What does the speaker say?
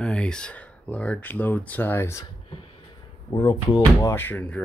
Nice large load size Whirlpool washer and dryer.